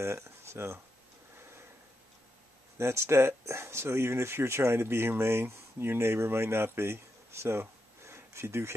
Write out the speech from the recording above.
That. So that's that. So even if you're trying to be humane, your neighbor might not be. So if you do